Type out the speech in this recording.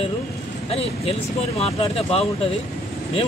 అని తెలుసుకొని మాట్లాడితే బాగుంటుంది. మేము.